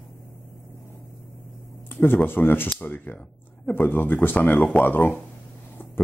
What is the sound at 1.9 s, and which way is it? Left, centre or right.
Speech, left.